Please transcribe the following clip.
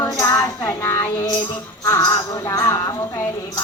രാഷ്ട്രനായേതി ആകുലാമുഖരി.